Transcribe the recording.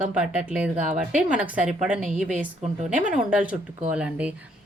పట్టట్లేదు కాబట్టి మనకు సరిపడా నెయ్యి వేసుకుంటూనే మనం ఉండలు చుట్టుకోవాలండి.